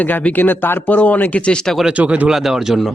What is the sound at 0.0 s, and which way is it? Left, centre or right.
Speech, centre.